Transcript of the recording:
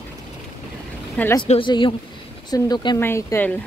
Alas 12 yung sundo kay Michael.